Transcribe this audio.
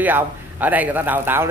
Không? Ở đây người ta đào tạo.